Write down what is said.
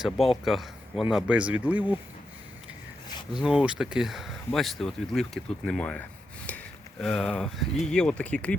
Ця балка, вона без відливу. Знову ж таки, бачите, от відливки тут немає. І є отакі кріплення.